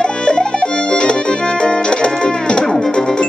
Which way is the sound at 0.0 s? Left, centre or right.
Left.